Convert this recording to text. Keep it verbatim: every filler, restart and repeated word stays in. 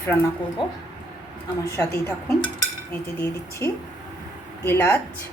রান্না করব, আমার সাথেই থাকুন। এই যে দিয়ে দিচ্ছি এলাচ।